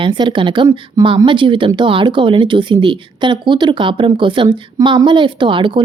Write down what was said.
Cancer కనకం మా అమ్మ జీవితంతో ఆడుకోవాలని చూసింది. తన కూతురు కాపురం కోసం మా అమ్మ లైఫ్తో ఆడుకోవాలని.